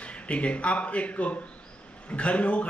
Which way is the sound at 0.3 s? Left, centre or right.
Left.